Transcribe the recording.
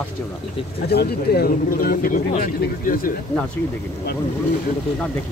আসছে ওরা। আচ্ছা, বলছি না, সেই দেখিনি, না দেখি।